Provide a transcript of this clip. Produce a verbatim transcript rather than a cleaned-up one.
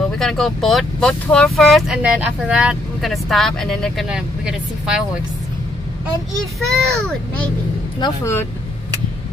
We're gonna go boat boat tour first, and then after that we're gonna stop, and then they're gonna we're gonna see fireworks. And eat food, maybe. No food.